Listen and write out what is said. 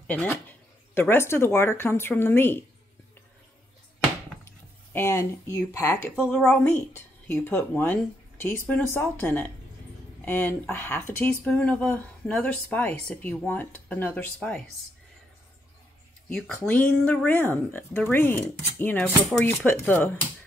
in it. The rest of the water comes from the meat. And you pack it full of raw meat. You put 1 teaspoon of salt in it and a half a teaspoon of another spice if you want another spice. You clean the ring, you know, before you put the